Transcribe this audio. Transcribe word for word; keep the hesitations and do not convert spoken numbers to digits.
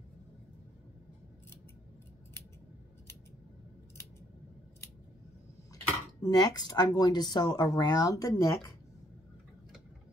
Next, I'm going to sew around the neck.